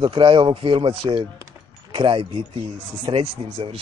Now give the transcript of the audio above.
Do kraja ovog filma će kraj biti sa srećnim završetkom.